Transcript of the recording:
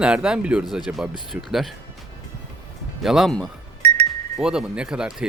Nereden biliyoruz acaba biz Türkler? Yalan mı? Bu adamın ne kadar